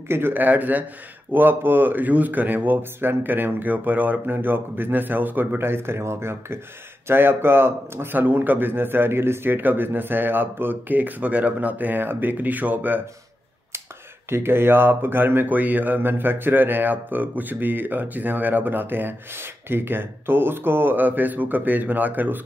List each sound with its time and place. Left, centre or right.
0.1 s speech: right
14.3 s speech: right